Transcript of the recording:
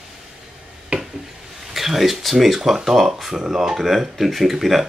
Okay, to me it's quite dark for a lager there. Didn't think it'd be that